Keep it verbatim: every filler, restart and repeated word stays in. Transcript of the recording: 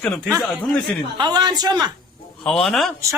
Hanım teyze, adın ne senin? Havan Şoma. Havana?